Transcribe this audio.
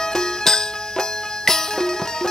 (no speech)